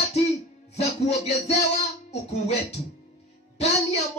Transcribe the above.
Za kuongezewa ukuu wetu ndani ya.